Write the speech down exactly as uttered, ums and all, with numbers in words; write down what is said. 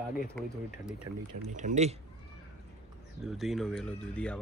લાગે થોડી થોડી ઠંડી ઠંડી ઠંડી ઠંડી. દૂધીનો વેલો, દૂધી.